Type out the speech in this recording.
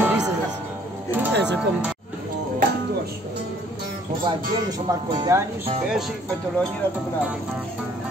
Ο Βαγγέλης ο Μαρκογιάννης παίζει με τον Λεωνίδα τον Κλάδη.